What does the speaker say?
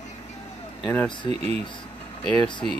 NFC East, AFC.